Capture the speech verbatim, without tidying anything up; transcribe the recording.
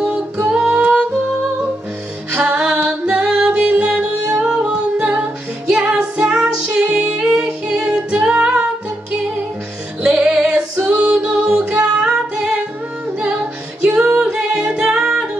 後の花びらのような優しいひととき、レースのカーテンが揺れた。